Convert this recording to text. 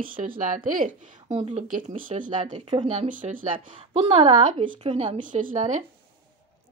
Sözlərdir, unudulub getmiş sözlərdir, köhnəlmiş sözlər. Bunlara biz köhnəlmiş sözləri.